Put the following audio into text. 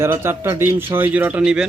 যারা চারটা ডিম সহ এই জোড়াটা নেবেন।